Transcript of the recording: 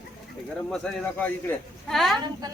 ते गरम मसाले दाखवा इकडे. हा.